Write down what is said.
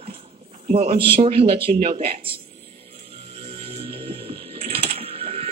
Well, I'm sure he'll let you know that.